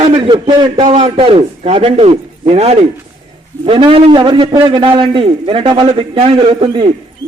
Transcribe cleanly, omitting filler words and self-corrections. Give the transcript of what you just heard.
మీరు చెప్తే వింటావా అంటారు. కాదండి, వినాలి. వినాలి, ఎవరు చెప్పినా వినాలండి. వినటం వల్ల విజ్ఞానం కలుగుతుంది.